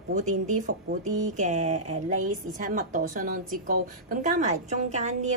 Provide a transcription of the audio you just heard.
古典啲、復古啲嘅lace，而且密度相當之高。咁加埋中間呢一